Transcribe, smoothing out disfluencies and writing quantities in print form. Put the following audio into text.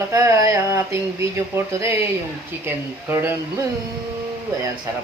Lakay, ang ating video for today, yung chicken cordon bleu. Ayan, sarap.